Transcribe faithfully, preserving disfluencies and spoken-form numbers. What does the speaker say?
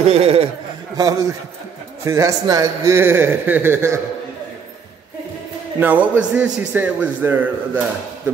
I was, that's not good. Now, what was this? You said it was their the the.